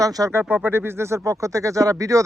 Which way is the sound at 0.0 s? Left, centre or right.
Right.